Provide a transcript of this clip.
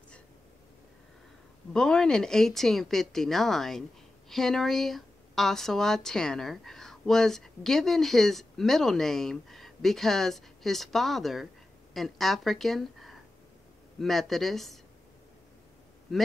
Born in 1859, Henry Ossawa Tanner was given his middle name because his father, an African Methodist